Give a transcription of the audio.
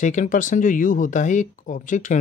Second person जो you होता है एक ऑब्जेक्ट के।